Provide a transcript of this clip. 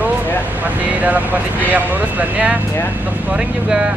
Ya. Masih dalam kondisi yang lurus bannya. Ya. Untuk scoring juga.